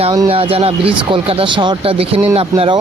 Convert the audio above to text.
না জানা ব্রিজ, কলকাতা শহরটা দেখে নিন আপনারাও।